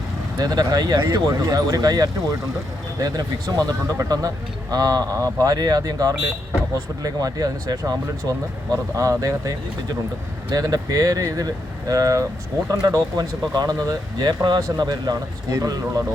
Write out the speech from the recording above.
അദ്ദേഹത്തിന്റെ കൈ അറ്റുപോയിട്ടുണ്ട്, ഒരു കൈ അറ്റുപോയിട്ടുണ്ട്. അദ്ദേഹത്തിന് ഫിക്സും വന്നിട്ടുണ്ട്. പെട്ടെന്ന് ഭാര്യയെ ആദ്യം കാറിൽ ഹോസ്പിറ്റലിലേക്ക് മാറ്റി, അതിനുശേഷം ആംബുലൻസ് വന്ന് അദ്ദേഹത്തെ എത്തിച്ചിട്ടുണ്ട്. അദ്ദേഹത്തിന്റെ പേര് ഇതിൽ സ്കൂട്ടറിന്റെ ഡോക്യുമെൻറ്റ്സ് ഇപ്പോൾ കാണുന്നത് ജയപ്രകാശ് എന്ന പേരിലാണ് സ്കൂട്ടറിലുള്ള.